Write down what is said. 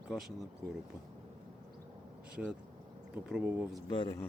Каша на коропа. Ще попробував з берега.